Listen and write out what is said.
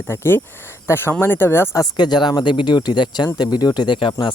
থাকি। তাই সম্মানিত ভিউয়ার্স, আজকে যারা আমাদের ভিডিওটি দেখছেন, তো ভিডিওটি দেখে আপনারা